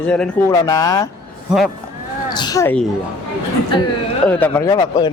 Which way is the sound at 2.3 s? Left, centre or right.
Centre.